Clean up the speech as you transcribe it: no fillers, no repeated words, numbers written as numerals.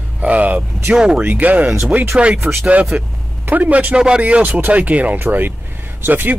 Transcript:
Jewelry, guns. We trade for stuff that pretty much nobody else will take in on trade. So if you've